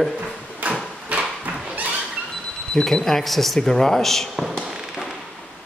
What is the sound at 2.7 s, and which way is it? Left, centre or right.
A man's voice, centre.